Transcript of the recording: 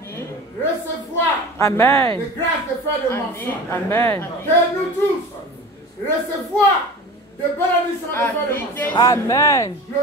Recevoir Amen. Les grâces de faire de moisson. Amen. Que nous tous recevoir des bénédictions de faire de moisson. Amen.